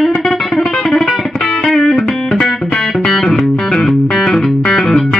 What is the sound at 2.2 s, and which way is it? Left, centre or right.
Music, centre.